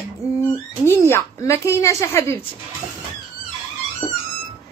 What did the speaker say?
نينيا ما كايناش حبيبتي.